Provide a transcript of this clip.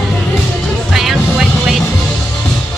Muka yang tua-tua itu.